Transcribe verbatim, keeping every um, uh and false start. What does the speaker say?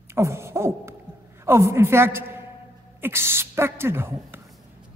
Of hope. Of, in fact, expected hope.